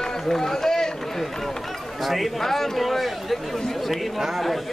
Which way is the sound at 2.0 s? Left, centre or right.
Centre.